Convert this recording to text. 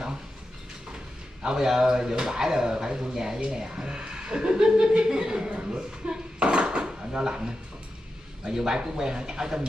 Không, bây giờ dưỡng bãi là phải mua nhà dưới này ở. Ở đó lạnh. Mà dưỡng bãi cứ quen ở trong.